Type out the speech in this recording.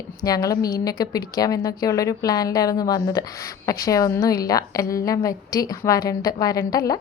ഞങ്ങൾ മീനിനൊക്കെ പിടിക്കാമെന്നൊക്കെയുള്ളൊരു പ്ലാനിലായിരുന്നു വന്നത്. പക്ഷേ ഒന്നുമില്ല, എല്ലാം വറ്റി വരണ്ടല്ല.